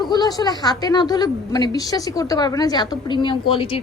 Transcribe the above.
এগুলো আসলে হাতে না ধরলে মানে বিশ্বাসই করতে পারবে না যে এত প্রিমিয়াম কোয়ালিটির।